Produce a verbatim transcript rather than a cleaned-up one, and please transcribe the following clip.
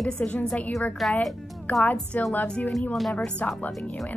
Decisions that you regret, God still loves you and he will never stop loving you. And